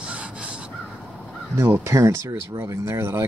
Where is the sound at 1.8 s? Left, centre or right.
Right.